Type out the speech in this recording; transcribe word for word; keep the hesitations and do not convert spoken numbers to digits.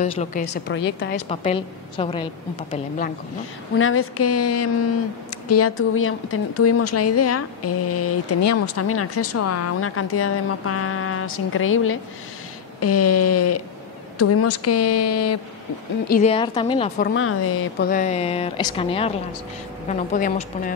Entonces lo que se proyecta es papel sobre el, un papel en blanco, ¿no? Una vez que, que ya tuvimos la idea eh, y teníamos también acceso a una cantidad de mapas increíble, eh, tuvimos que idear también la forma de poder escanearlas, porque no podíamos poner.